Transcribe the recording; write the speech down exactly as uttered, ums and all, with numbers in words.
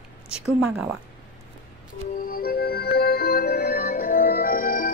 千曲川。